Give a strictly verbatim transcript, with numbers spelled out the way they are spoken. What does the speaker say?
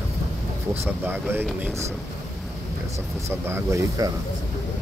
A força d'água é imensa. Essa força d'água aí, cara.